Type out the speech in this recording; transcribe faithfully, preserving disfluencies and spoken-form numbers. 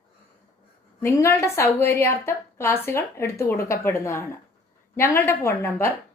നിങ്ങളുടെ സൗകര്യാർത്ഥം ക്ലാസ്സുകൾ എടുത്തു കൊടുക്കപ്പെടുന്നതാണ്. ഞങ്ങളുടെ ഫോൺ നമ്പർ.